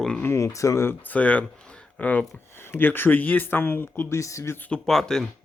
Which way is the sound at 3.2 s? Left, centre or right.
Left.